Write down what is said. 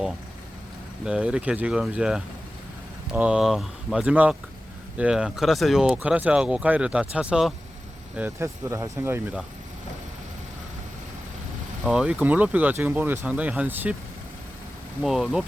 네, 이렇게 지금 이제 마지막 예, 크라세 요 크라세하고 가위를 다 차서 예, 테스트를 할 생각입니다. 이 그물 높이가 지금 보는 게 상당히 한 10, 뭐 높이.